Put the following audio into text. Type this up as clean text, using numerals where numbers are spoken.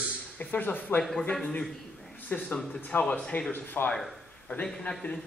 If there's a, like, we're getting a new system to tell us, hey, there's a fire. Are they connected into